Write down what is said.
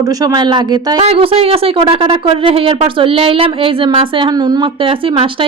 সময় লাগে। তাই গুছাই গাছাই কোটা কাটা করে হেয়ার পর চলে আইলাম। এই যে মাছে এখন নুন মাখতে আসি, মাছটা।